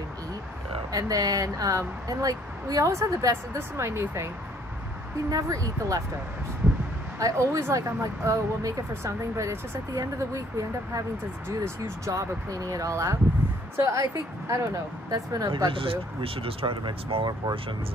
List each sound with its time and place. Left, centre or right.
0.9 s speech: right
3.5 s speech: right
5.3 s speech: right
7.2 s speech: right
11.4 s speech: right
12.1 s speech: right
15.0 s speech: right
16.6 s speech: right